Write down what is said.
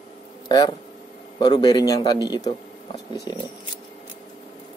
Per, baru bearing yang tadi itu masuk di sini.